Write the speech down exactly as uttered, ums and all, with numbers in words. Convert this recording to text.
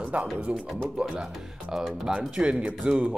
Tạo nội dung ở mức gọi là uh, bán chuyên nghiệp dư.